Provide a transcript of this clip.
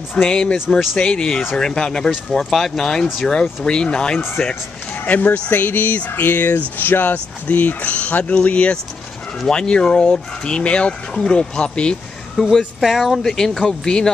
Name is Mercedes. Her impound number is 4590396. And Mercedes is just the cuddliest 1-year-old female poodle puppy who was found in Covina,